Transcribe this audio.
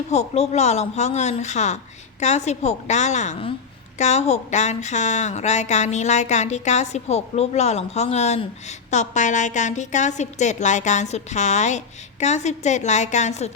6รูปหล่อหลวงพ่อเงินค่ะ 96 ด้านหลัง 96 ด้านข้าง รายการนี้รายการที่ 96 รูปหล่อหลวงพ่อเงิน ต่อไปรายการที่ 97 รายการสุดท้าย 97 รายการสุด